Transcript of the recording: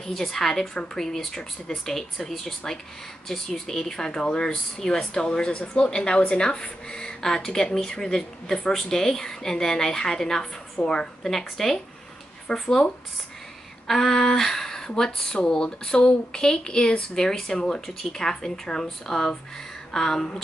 He just had it from previous trips to the States, so he's just like, just use the $85 US dollars as a float, and that was enough to get me through the first day, and then I had enough for the next day for floats. What sold? So cake is very similar to TCAF in terms of